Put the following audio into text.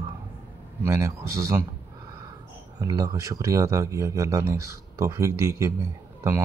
मैंने ख़ुसूसन अल्लाह का शुक्रिया अदा किया कि अल्लाह ने इस तौफ़ीक़ दी कि मैं तमाम।